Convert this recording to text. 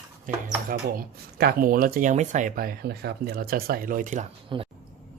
นี่นะครับผมกากหมูเราจะยังไม่ใส่ไปนะครับ เดี๋ยวเราจะใส่โรยทีหลังนะ